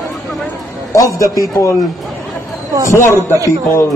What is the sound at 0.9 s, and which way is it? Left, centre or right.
Speech, left.